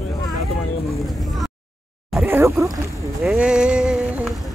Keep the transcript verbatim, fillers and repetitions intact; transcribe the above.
अरे रुक रुक, ए.